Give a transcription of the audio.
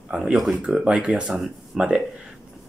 よく行くバイク屋さんまで。